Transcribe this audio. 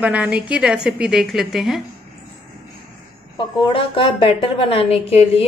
बनाने की रेसिपी देख लेते हैं। पकोड़ा का बैटर बनाने के लिए।